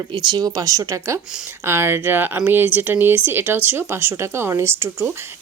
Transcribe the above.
ছিল 500 টাকা। আর আমি এই যেটা নিয়েছি এটাও ছিল 500 টাকা, 1:2।